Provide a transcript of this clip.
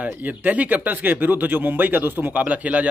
ये दिल्ली कैपिटल्स के विरुद्ध जो मुंबई का दोस्तों मुकाबला खेला जा।